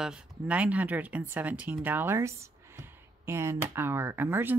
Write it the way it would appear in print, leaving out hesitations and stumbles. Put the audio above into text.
Of $917 in our emergency.